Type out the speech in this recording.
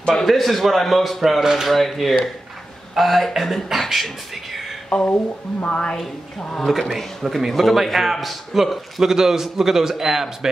But this is what I'm most proud of right here. I am an action figure. Oh my God. Look at me, look at me, look at my abs. Look at those abs, babe.